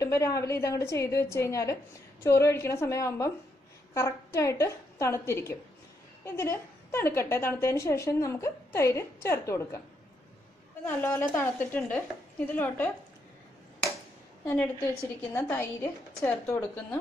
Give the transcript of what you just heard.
കിട്ടുമ്പോൾ രാവിലെ ഇതങ്ങോട്ട് ചെയ്ത് വെച്ച് കഴിഞ്ഞാൽ ചോറ് കഴിക്കണ സമയമാകുമ്പം കറക്റ്റായിട്ട് തണുത്തിരിക്കും. ഇതിൽ തണുക്കട്ടെ. തണുത്തതിന് ശേഷം നമുക്ക് തൈര് ചേർത്ത് കൊടുക്കാം. നല്ലപോലെ തണുത്തിട്ടുണ്ട്. ഇതിലോട്ട് ഞാൻ എടുത്തു വെച്ചിരിക്കുന്ന തൈര് ചേർത്ത് കൊടുക്കുന്നു.